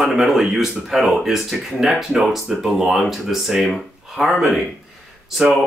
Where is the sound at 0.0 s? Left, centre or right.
Centre.